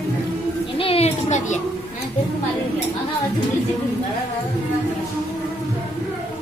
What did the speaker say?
என்ன எடுத்துக்கூடாதீங்க, நான் திரும்ப மாதிரி இருக்கேன். மகா வச்சு குளிச்சுட்டு.